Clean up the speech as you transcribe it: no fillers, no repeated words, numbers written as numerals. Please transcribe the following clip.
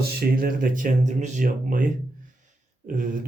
Şeyleri de kendimiz yapmayı.